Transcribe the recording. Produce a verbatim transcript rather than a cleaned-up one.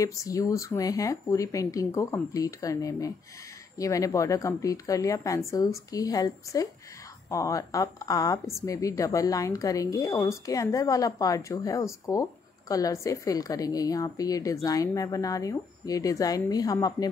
Tips use हुए हैं पूरी पेंटिंग को कंप्लीट करने में। ये मैंने बॉर्डर कंप्लीट कर लिया पेंसिल्स की हेल्प से और अब आप इसमें भी डबल लाइन करेंगे और उसके अंदर वाला पार्ट जो है उसको कलर से फिल करेंगे। यहाँ पे ये डिज़ाइन मैं बना रही हूँ। ये डिज़ाइन भी हम अपने।